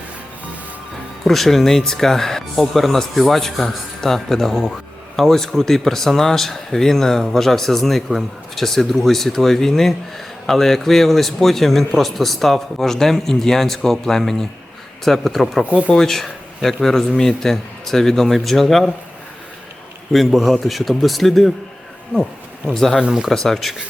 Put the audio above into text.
Крушельницька, оперна співачка та педагог. А ось крутий персонаж, він вважався зниклим в часи Другої світової війни, але, як виявилось потім, він просто став вождем індіанського племені. Це Петро Прокопович, як ви розумієте, це відомий бджоляр. Він багато що там дослідив. Ну, в загальному красавчик.